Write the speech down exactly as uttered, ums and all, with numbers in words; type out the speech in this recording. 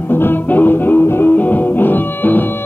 (no speech)